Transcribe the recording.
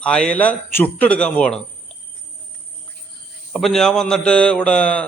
അയല ചുട്ടെടുക്കാൻ പോവാണ്. അപ്പം ഞാൻ വന്നിട്ട് ഇവിടെ